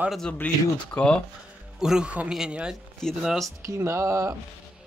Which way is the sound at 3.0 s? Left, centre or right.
Centre.